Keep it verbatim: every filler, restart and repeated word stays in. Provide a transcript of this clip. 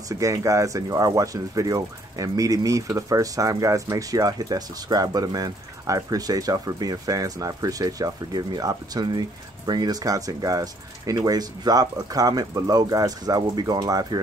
Again, guys, and you are watching this video and meeting me for the first time, guys, make sure y'all hit that subscribe button, man. I appreciate y'all for being fans, and I appreciate y'all for giving me the opportunity to bring you this content, guys. Anyways, drop a comment below, guys, because I will be going live here.